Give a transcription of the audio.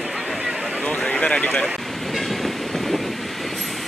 தோசை இவர் அடிப்பார்.